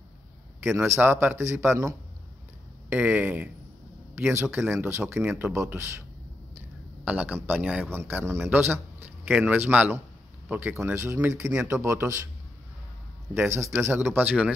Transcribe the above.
Que no estaba participando, pienso que le endosó 500 votos a la campaña de Juan Carlos Mendoza, que no es malo, porque con esos 1.500 votos de esas tres agrupaciones,